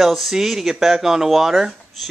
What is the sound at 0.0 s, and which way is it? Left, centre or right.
Speech, centre.